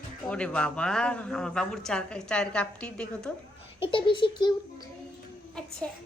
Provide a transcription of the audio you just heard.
ওরে বাবা, আমার বাবুর চায়ের কাপটি দেখো তো। এটা বেশি কিউট। আচ্ছা।